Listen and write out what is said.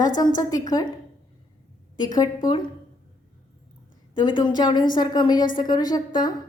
अर्धा चमचा तिखट पूड तुम्ही तुमच्या आवडीनुसार कमी जास्त करू शकता.